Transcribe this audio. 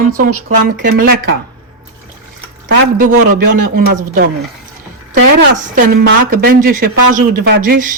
Szklankę mleka. Tak było robione u nas w domu. Teraz ten mak będzie się parzył 20